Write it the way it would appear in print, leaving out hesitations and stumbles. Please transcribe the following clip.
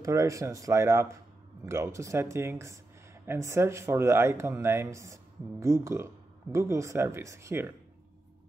Operation, slide up, go to settings and search for the icon names Google, Google Service here.